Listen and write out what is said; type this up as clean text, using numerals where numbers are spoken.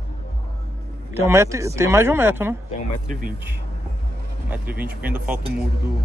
Tem um metro, tem mais de um metro, né? Tem 1,20 m. 1,20 m porque ainda falta o muro do...